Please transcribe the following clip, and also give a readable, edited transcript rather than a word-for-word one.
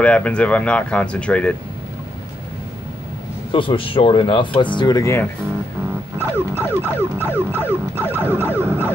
What happens if I'm not concentrated? This was short enough. Let's do it again.